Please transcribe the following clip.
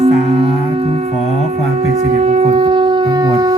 สาธุขอความเป็นสิริมงคลทั้งมวล